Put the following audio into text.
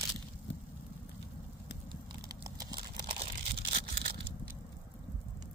(no speech)